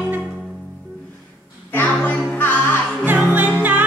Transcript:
Thou and I, thou and I.